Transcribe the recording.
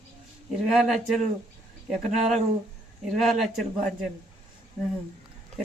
26 లక్షలు ఎకరాలకు 26 లక్షలు బాధ్యతలు.